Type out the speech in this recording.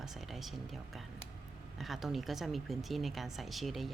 ใส่ได้เช่นเดียวกัน นะคะ ตรงนี้ก็จะมีพื้นที่ในการใส่ชื่อได้